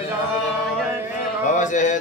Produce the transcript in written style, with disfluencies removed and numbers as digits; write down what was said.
भवसे।